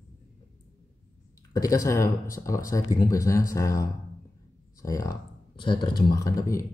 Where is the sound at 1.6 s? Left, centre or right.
Centre.